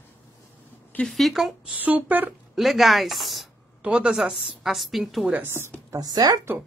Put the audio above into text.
Que ficam super legais, todas as pinturas, tá certo?